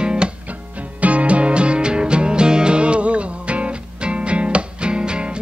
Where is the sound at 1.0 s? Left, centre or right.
Right.